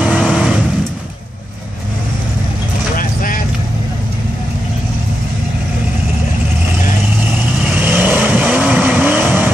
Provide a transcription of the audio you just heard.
Right side. Okay.